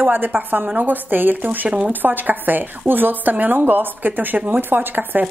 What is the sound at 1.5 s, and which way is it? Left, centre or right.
Speech, right.